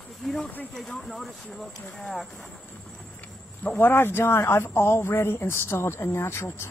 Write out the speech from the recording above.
If you don't think they don't notice you looking back. But what I've done, I've already installed a natural